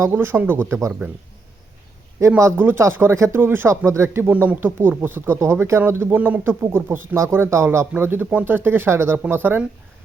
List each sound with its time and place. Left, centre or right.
0.1 s speech: right
2.4 s speech: right
4.3 s speech: right